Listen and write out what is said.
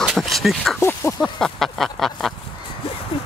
Quel con.